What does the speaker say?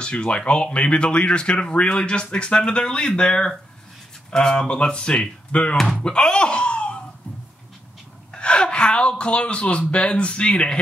Who's like, oh, maybe the leaders could have really just extended their lead there. But let's see. Boom. Oh! How close was Ben C to